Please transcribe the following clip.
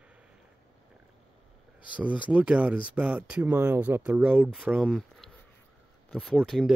So this lookout is about 2 miles up the road from the 14